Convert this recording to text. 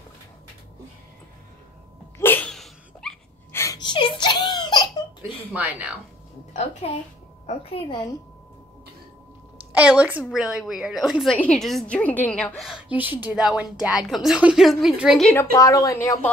She's drinking. This is mine now. Okay. Okay then. It looks really weird. It looks like you're just drinking now. You should do that when Dad comes home. Just be drinking a bottle of nail polish.